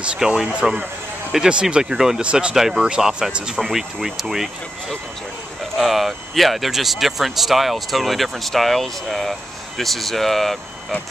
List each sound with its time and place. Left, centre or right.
0.2 s speech: centre
3.7 s speech: centre
5.8 s speech: centre